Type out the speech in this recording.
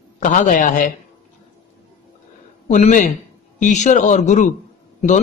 कहा गया है। उनमें ईश्वर और गुरु दोनों।